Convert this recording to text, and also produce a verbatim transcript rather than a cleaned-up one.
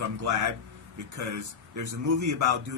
I'm glad, because there's a movie about dude.